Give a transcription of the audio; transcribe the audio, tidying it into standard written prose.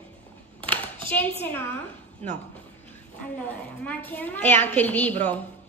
Scienze no? No. Allora, matematica. E anche il libro.